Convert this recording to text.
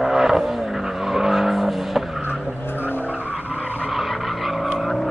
(no speech)